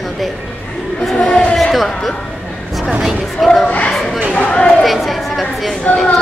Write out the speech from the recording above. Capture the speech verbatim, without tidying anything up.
ので、まあ、その一枠しかないんですけど、すごい全選手が強いので。